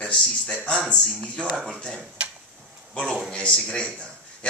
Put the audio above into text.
Persiste, anzi migliora col tempo. Bologna è segreta.